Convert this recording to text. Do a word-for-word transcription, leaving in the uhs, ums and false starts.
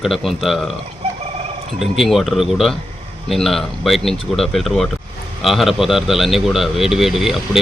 ఇక్కడ కొంత drinking water కూడా నిన్న బయట నుంచి కూడా ఫిల్టర్ వాటర్, ఆహార పదార్థాలన్నీ కూడా వేడివేడివి అప్పుడే.